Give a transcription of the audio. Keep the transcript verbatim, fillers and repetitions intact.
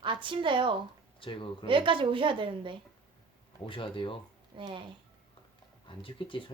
아, 침대요. 저 이거 그럼 여기까지 오셔야 되는데. 오셔야 돼요. 네. 안 죽겠지.